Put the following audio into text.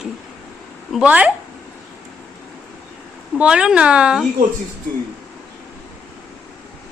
বল, বলো না। কি করছিস তুই?